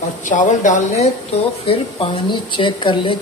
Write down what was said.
और चावल डाल लें तो फिर पानी चेक कर लें।